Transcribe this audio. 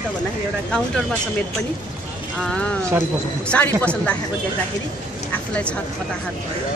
भन्दाखेरि एउटा काउन्टरमा समेत पनि साडी पसल राखेको देख्दाखेरि आफूलाई छटपटाहट भयो।